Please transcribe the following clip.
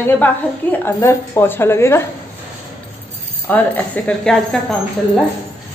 बाहर की, अंदर पोछा लगेगा और ऐसे करके आज का काम चल रहा है।